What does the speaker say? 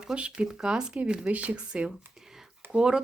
Також підказки від вищих сил. Коротко.